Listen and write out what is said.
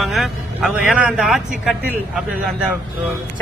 அவங்க ஏன்னா அந்த ஆட்சி கட்டில் அப்படி அந்த.